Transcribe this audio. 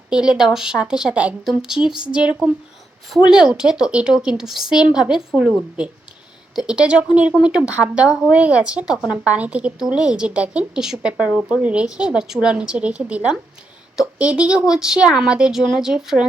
তেলে দেওয়ার সাথে সাথে একদম চিপস যেরকম ফুলে ওঠে, তো এটাও কিন্তু সেমভাবে ফুলে উঠবে। তো এটা যখন এরকম একটু ভাপ দেওয়া হয়ে গেছে, তখন আমি পানি থেকে তুলে এই যে দেখেন টিস্যু পেপারের উপর রেখে এবার চুলার নিচে রেখে দিলাম। তো এদিকে হচ্ছে আমাদের জন্য যে ফ্রেঞ্চ